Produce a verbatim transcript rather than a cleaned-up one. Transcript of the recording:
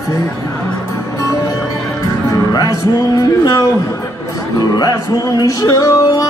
The last one to know, the last one to show.